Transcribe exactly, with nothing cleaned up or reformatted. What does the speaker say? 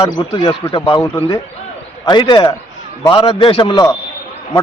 గుర్తు చేసుకుంటే బాగుంటుంది. అయితే భారతదేశంలో.